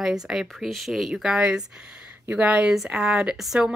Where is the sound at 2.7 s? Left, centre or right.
Centre.